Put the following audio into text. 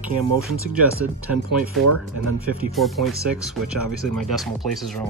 CamMotion suggested, 10.4 and then 54.6, which obviously my decimal places are